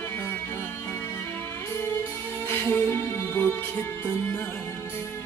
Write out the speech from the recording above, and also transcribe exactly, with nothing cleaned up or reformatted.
행복했던 날.